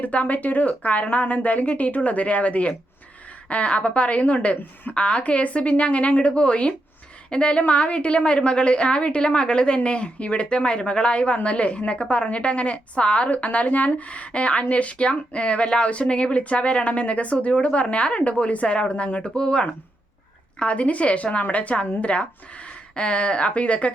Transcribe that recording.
ഇരുത്താൻ പറ്റിയൊരു കാരണമാണ് എന്തായാലും കിട്ടിയിട്ടുള്ളത് രേവതിയെ. അപ്പൊ പറയുന്നുണ്ട് ആ കേസ് പിന്നെ അങ്ങനെ അങ്ങോട്ട് പോയി. എന്തായാലും ആ വീട്ടിലെ മരുമകള്, ആ വീട്ടിലെ മകള് തന്നെ ഇവിടുത്തെ മരുമകളായി വന്നല്ലേ എന്നൊക്കെ പറഞ്ഞിട്ട് അങ്ങനെ സാറ് എന്നാലും ഞാൻ അന്വേഷിക്കാം, വല്ല ആവശ്യമുണ്ടെങ്കിൽ വിളിച്ചാൽ വരണം എന്നൊക്കെ സുധിയോട് പറഞ്ഞ് ആ രണ്ട് പോലീസുകാർ അവിടെ നിന്ന് അങ്ങോട്ട് പോവുകയാണ്. അതിനുശേഷം നമ്മുടെ ചന്ദ്ര അപ്പൊ ഇതൊക്കെ